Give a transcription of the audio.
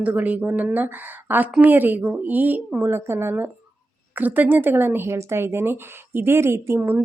ಬಂಧುಗಳಿಗೂ ನನ್ನ ಆತ್ಮೀಯರಿಗೂ ಈ ಮೂಲಕ ನಾನು ಕೃತಜ್ಞತೆಗಳನ್ನು ಹೇಳ್ತಾ ಇದ್ದೇನೆ. ಇದೇ ರೀತಿ ಮುಂದೆ.